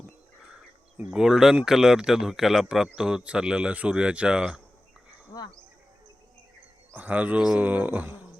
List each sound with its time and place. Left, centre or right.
0.9 s speech: centre
6.9 s speech: centre